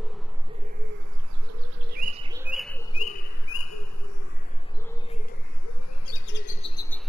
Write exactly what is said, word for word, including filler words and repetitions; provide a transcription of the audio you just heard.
(no speech)